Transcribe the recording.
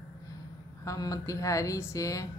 हम मोतिहारी से।